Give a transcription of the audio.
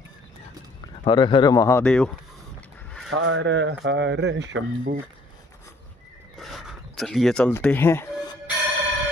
हर हर महादेव, हर हर शंभू। चलिए चलते हैं।